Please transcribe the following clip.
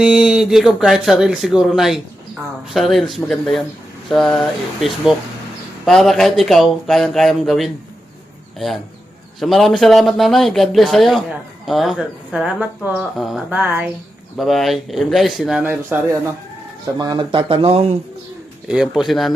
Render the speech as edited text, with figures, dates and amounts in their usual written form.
Ni Jacob kahit sa Reels siguro, Nay. Oh. Sa Reels maganda yan. Sa Facebook. Para kahit ikaw, kayang-kaya mong gawin. Ayan. So maraming salamat, Nanay. God bless sa'yo. Oo. Salamat po. Oo. Bye-bye. Bye-bye. Ayun guys, si Nanay Rosario, ano? Sa mga nagtatanong, ayan po si Nanay.